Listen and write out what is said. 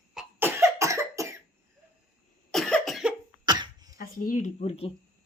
असली इडी पोरगी.